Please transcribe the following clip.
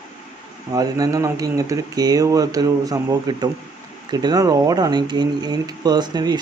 ആദ്യം തന്നെ നമുക്ക് ഇങ്ങനത്തെ ഒരു കേവ് പോലത്തെ ഒരു സംഭവം കിട്ടും. കിട്ടുന്ന റോഡാണ്. എനിക്ക് പേഴ്സണലി.